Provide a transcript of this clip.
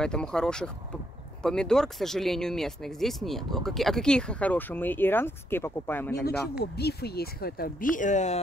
Поэтому хороших помидор, к сожалению, местных здесь нет. А какие хорошие? Мы иранские покупаем иногда. Не, ну чего, бифы есть, это,